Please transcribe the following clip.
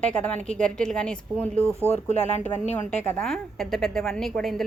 ఉంటాయి కదా మనకి గరిటెలు కానీ స్పూన్లు, ఫోర్కులు అలాంటివన్నీ ఉంటాయి కదా, పెద్ద పెద్దవన్నీ కూడా ఇందులో.